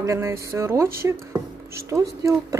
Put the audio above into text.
Сырочек. Что сделал?